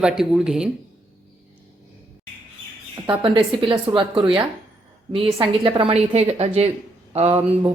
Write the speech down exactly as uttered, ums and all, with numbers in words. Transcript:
वाटी गूळ घेईन. आता आपण रेसिपीला सुरुवात करूया. मी सांगितल्याप्रमाणे इथे जे.